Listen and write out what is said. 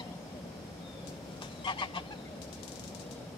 (no speech)